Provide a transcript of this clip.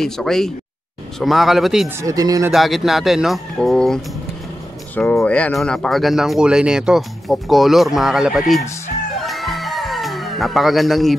Okay? So mga kalapatids, ito na yung nadagit natin, no? So ayan, no? Napakagandang kulay nito. Off color mga kalapatids. Napakagandang